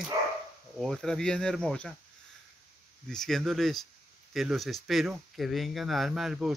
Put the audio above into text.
Otra bien hermosa, diciéndoles que los espero que vengan a Alma del Bosque.